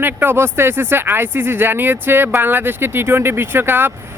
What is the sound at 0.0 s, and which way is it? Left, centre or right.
Speech, right.